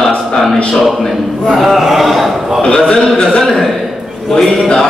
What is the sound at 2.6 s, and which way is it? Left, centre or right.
Speech, left.